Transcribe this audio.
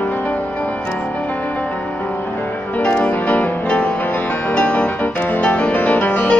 (no speech)